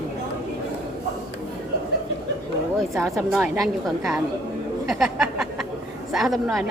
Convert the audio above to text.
โอ้ยสาวสำน้อยนั่งอยู่ข้างๆ สาวสำน้อย